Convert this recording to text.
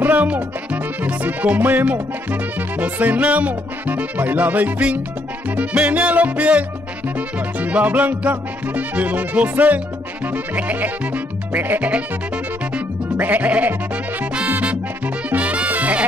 Ramo, que si comemos, no cenamos, bailada y fin, menea los pies, la chiva blanca de don José.